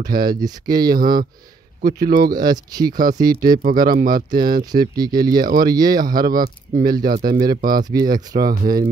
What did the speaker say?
है, जिसके यहाँ कुछ लोग अच्छी खासी टेप वगैरह मारते हैं सेफ्टी के लिए, और ये हर वक्त मिल जाता है। मेरे पास भी एक्स्ट्रा हैं।